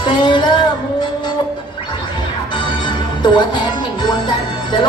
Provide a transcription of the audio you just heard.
เซเลอร์มูน ตัวแทนแห่งดวงจันทร์จะ